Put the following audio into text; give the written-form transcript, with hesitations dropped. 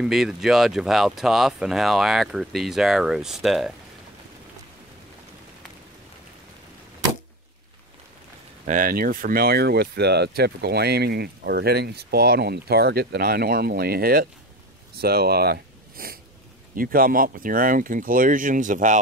Can be the judge of how tough and how accurate these arrows stay. And you're familiar with the typical aiming or hitting spot on the target that I normally hit. So you come up with your own conclusions of how